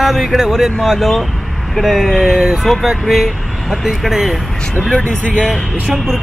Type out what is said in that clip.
ಈ ಕಡೆ ಓರಿಯನ್ ಮಾಲು, ಈ ಕಡೆ ಸೋಪ್ ಫ್ಯಾಕ್ಟ್ರಿ, ಮತ್ತು ಈ ಕಡೆ WTCಗೆ ಯಶವಂತಪುರ.